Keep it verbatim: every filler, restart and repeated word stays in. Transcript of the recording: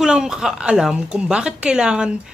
Ko lang alam kung bakit kailangan.